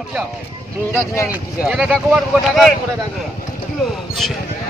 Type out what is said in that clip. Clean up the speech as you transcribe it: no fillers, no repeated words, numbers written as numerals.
Enggak, kenyang iki ya. Ya, ada kuat, kuat.